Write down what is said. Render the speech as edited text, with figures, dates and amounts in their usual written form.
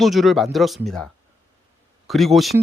포도주를 만들었습니다. 그리고.